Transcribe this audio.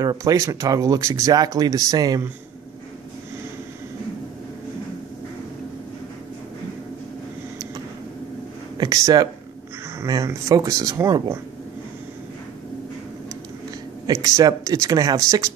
The replacement toggle looks exactly the same. Except, man, the focus is horrible. Except it's going to have 6